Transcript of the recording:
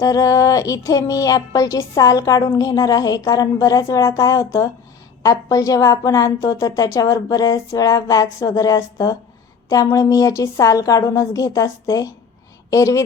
तर इथे मी ॲपलची साल काढून घेणार आहे, कारण बऱ्याच वेळा काय होतं, ॲपल जेव्हा आपण आणतो तर त्याच्यावर बऱ्याच वेळा वॅक्स वगैरे असतं, त्यामुळे मी याची साल काढूनच घेत असते. एरवी.